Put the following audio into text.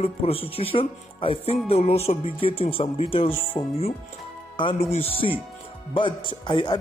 Prosecution. I think they will also be getting some details from you, and we see. But I